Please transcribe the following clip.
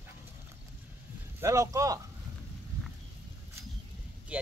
แล้วเราก็